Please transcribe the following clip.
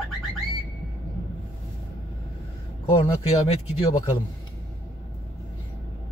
Korna kıyamet gidiyor bakalım.